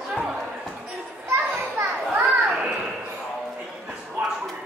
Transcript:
Hey, you best watch where you're